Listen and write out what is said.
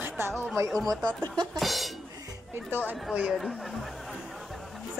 Tao, may umutot. Pintuan po yun.